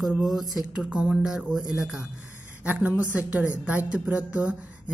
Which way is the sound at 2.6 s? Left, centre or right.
Right.